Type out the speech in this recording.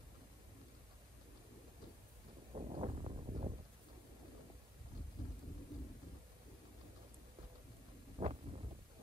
(no speech)